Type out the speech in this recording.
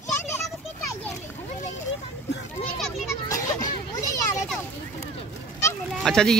अच्छा जी।